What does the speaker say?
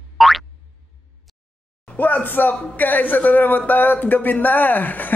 What's up, guys? Ito na naman tayo at gabi na.